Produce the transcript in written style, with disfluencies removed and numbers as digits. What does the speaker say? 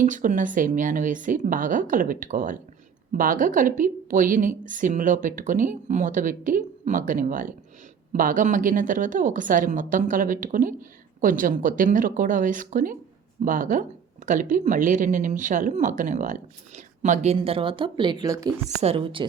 వేయించుకున్న సేమియాను వేసి బాగా కలబెట్టుకోవాలి. బాగా కలిపి పొయ్యిని సిమ్లో పెట్టుకుని మూత పెట్టి మగ్గనివ్వాలి. బాగా మగ్గిన తర్వాత ఒకసారి మొత్తం కలబెట్టుకుని కొంచెం కొత్తిమీర కూడా వేసుకొని బాగా కలిపి మళ్ళీ 2 నిమిషాలు మగ్గనివ్వాలి. మగ్గిన తర్వాత ప్లేట్లోకి సర్వ్.